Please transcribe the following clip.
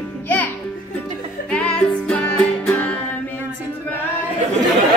Yeah! That's why I'm into writing.